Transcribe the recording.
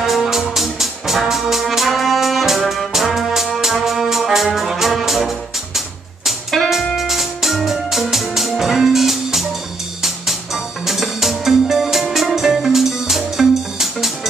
(no speech)